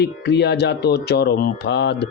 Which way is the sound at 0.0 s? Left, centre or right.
Left.